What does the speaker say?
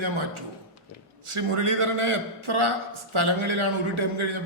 മാറ്റുമോ? ശ്രീ മുരളീധരനെ എത്ര സ്ഥലങ്ങളിലാണ് ഒരു ടൈം കഴിഞ്ഞ?